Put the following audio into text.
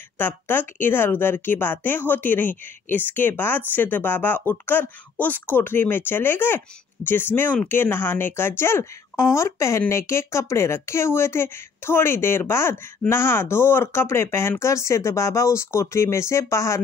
तब तक इधर उधर की बातें होती रहीं। इसके बाद सिद्ध बाबा उठकर उस कोठरी में चले गए जिसमें उनके नहाने का जल और पहनने के कपड़े रखे हुए थे। थोड़ी देर बाद नहा धो और कपड़े पहनकर सिद्ध बाबा उस कोठरी में से बाहर।